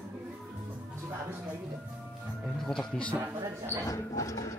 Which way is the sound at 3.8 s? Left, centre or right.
Left.